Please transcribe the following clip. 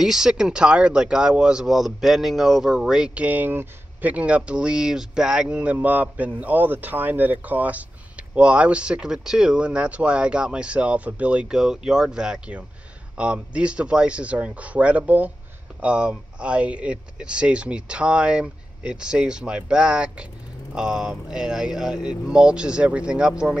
Are you sick and tired like I was of all the bending over, raking, picking up the leaves, bagging them up, and all the time that it costs? Well, I was sick of it too, and that's why I got myself a Billygoat yard vacuum. These devices are incredible. It saves me time, it saves my back, and it mulches everything up for me.